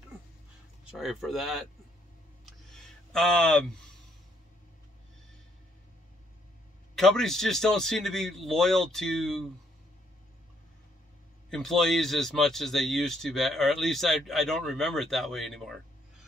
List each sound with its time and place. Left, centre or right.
0.8 s speech: centre
2.4 s a sound: centre
7.0 s speech: centre
11.5 s speech: centre